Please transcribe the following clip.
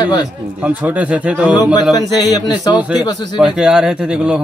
बस हम छोटे से थे तो हम लोग बचपन से ही अपने शौक थी बस उसी पढ़ के आ रहे थे। लोग।